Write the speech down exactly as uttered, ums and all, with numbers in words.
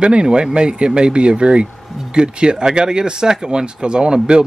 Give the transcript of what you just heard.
But anyway, it may, it may be a very good kit. I gotta get a second one because I wanna build.